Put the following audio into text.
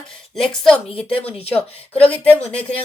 렉섬이기 때문이죠. 그렇기 때문에 그냥.